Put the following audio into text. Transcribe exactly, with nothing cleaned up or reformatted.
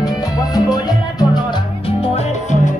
Con su pollera colorada, por eso.